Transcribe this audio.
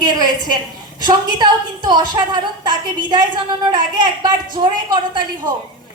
রয়েছেন। সঙ্গীতাও কিন্তু অসাধারণ, তাকে বিদায় জানানোর আগে একবার জোরে করতালি হোক।